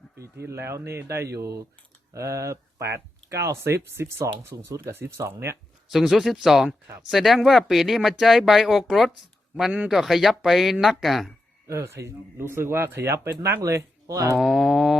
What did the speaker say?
ปีที่แล้วนี่ได้อยู่8 9 10 12สูงสุดกับ12เนี่ย สูงสุด12 ครับ แสดงว่าปีนี้มาใจไบโอโกรสมันก็ขยับไปนักอ่ะ เออรู้สึกว่าขยับเป็นนักเลยเพราะว่า อ๋อ